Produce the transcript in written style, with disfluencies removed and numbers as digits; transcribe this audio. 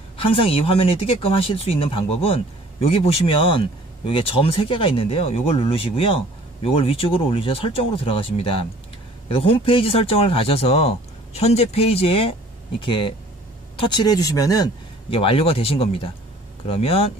항상 이 화면에 뜨게끔 하실 수 있는 방법은 여기 보시면 여기에 점 3개가 있는데요. 요걸 누르시고요. 요걸 위쪽으로 올리셔서 설정으로 들어가십니다. 그래서 홈페이지 설정을 가셔서 현재 페이지에 이렇게 터치를 해주시면은 이게 완료가 되신 겁니다. 그러면.